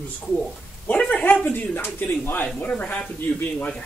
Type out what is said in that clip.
Was cool. Whatever happened to you not getting live? Whatever happened to you being like a